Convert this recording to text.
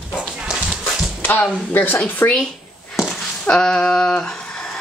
There's something free.